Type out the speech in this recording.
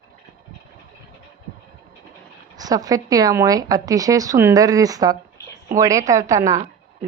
सफेद तिळामुळे अतिशय सुंदर दिसतात. वडे तळताना.